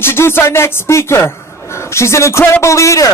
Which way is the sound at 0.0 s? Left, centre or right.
Left.